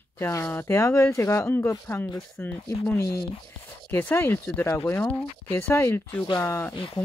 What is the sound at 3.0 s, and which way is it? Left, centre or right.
Speech, left.